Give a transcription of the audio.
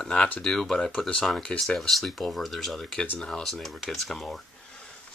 Not to do, but I put this on in case they have a sleepover, there's other kids in the house and neighbor kids come over.